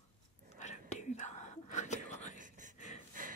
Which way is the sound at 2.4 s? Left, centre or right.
Right.